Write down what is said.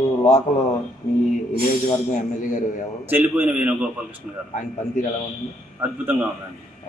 Local మీ నియోజకవర్గం MLA గారు ఎవరు? చెల్లుబోయిన వేణుగోపాలకృష్ణ గారు. ఆయన పనితీరు ఎలా ఉంది? అద్భుతంగా ఉందండి.